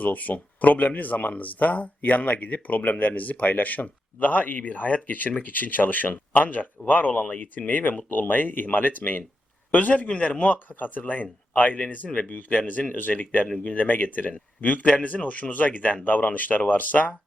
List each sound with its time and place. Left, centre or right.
0.0 s a man's voice: left